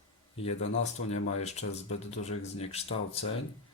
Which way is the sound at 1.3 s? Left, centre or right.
Centre.